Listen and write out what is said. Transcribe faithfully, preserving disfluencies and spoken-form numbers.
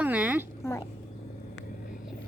นะ ไม่